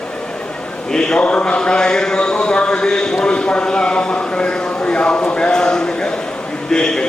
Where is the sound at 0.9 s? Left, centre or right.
Centre.